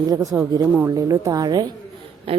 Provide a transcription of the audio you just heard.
എന്തെങ്കിലുമൊക്കെ സൗകര്യം മുകളിലുള്ളൂ, താഴെ.